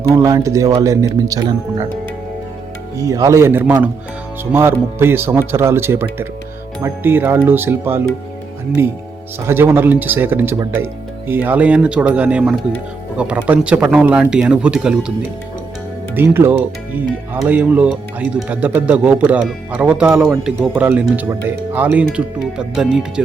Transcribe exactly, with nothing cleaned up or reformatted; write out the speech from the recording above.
లాంటి దేవాలయాన్ని నిర్మించాలి అనుకున్నాడు. ఈ ఆలయ నిర్మాణం సుమారు ముప్పై సంవత్సరాలు చేపట్టారు. మట్టి, రాళ్ళు, శిల్పాలు అన్నీ సహజ వనరుల నుంచి సేకరించబడ్డాయి. ఈ ఆలయాన్ని చూడగానే మనకు ఒక ప్రపంచ పటం లాంటి అనుభూతి కలుగుతుంది. దీంట్లో ఈ ఆలయంలో ఐదు పెద్ద పెద్ద గోపురాలు, పర్వతాల వంటి గోపురాలు నిర్మించబడ్డాయి. ఆలయం చుట్టూ పెద్ద నీటి చెరువు.